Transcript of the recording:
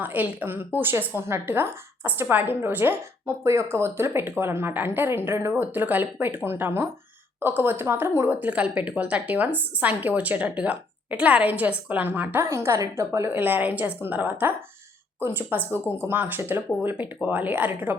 పూజ చేసుకుంటున్నట్టుగా first పాడ్యం రోజే 31 ఒత్తులు పెట్టుకోవాలన్నమాట. అంటే రెండు రెండు ఒత్తులు కలిపి పెట్టుకుంటాము. ఒక ఒత్తు మాత్రం 3 ఒత్తులు కలిపి పెట్టుకోవాలి, 31 సంఖ్య వచ్చేటట్టుగా ఇట్లా అరేంజ్ చేసుకోవాలన్నమాట. ఇంకా అరటి డొప్పలు ఇలా అరేంజ్ చేసుకున్న తర్వాత కొంచెం పసుపు, కుంకుమ, అక్షతలు, పువ్వులు పెట్టుకోవాలి. అరటి.